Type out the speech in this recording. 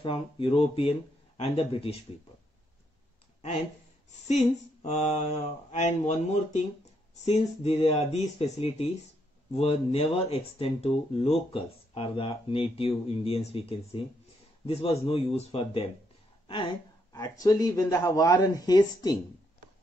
From European and the British people. And one more thing, since these facilities were never extended to locals or the native Indians, we can say, this was no use for them. And actually, when the Warren Hastings